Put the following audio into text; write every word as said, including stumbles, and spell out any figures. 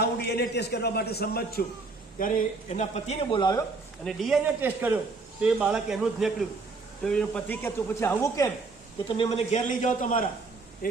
હું DNA test કરવા માટે સંમત છું. ત્યારે એના પતિને બોલાવ્યો અને ડીએનએ ટેસ્ટ કર્યો તો એ બાળક એનું જ નીકળ્યું. તો એનો પતિ કે, તો પછી આવું કેમ? કે તમે મને ઘેર લઈ જાઓ તમારા. એ.